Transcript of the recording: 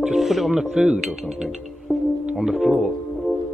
Just put it on the food or something. On the floor.